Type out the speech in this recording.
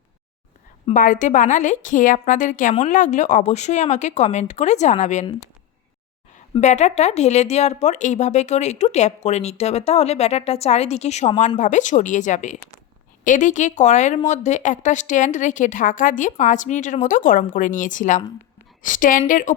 বাড়িতে বানালে খেয়ে আপনাদের কেমন লাগলো অবশ্যই আমাকে কমেন্ট করে জানাবেন। ব্যাটারটা ঢেলে দেওয়ার পর এইভাবে করে একটু ট্যাপ করে নিতে হবে, তাহলে ব্যাটারটা চারিদিকে সমানভাবে ছড়িয়ে যাবে। এদিকে কড়াইয়ের মধ্যে একটা স্ট্যান্ড রেখে ঢাকা দিয়ে 5 মিনিটের মতো গরম করে নিয়েছিলাম। স্ট্যান্ডের।